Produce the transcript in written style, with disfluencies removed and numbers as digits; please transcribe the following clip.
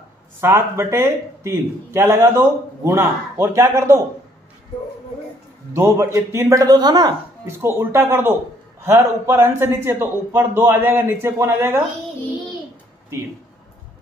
7/3, क्या लगा दो? गुणा, और क्या कर दो? 2, ये 3/2 था ना, इसको उल्टा कर दो, हर ऊपर अंश नीचे, तो ऊपर 2 आ जाएगा, नीचे कौन आ जाएगा? 3।